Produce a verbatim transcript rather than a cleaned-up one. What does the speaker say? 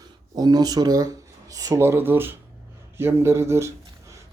Ondan sonra sularıdır, yemleridir.